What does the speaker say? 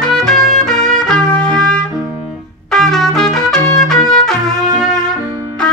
(no speech)